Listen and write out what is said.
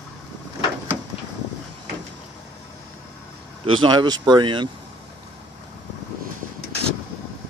Does not have a spray in.